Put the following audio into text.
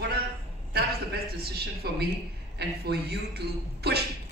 That was the best decision for me and for you to push.